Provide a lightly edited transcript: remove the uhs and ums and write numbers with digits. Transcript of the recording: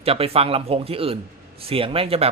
จะไปฟังลำโพงที่อื่น เสียงแม่งจะแบบ